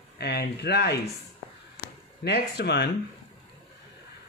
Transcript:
and rice. Next one.